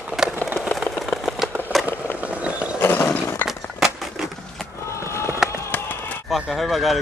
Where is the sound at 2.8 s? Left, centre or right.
Left.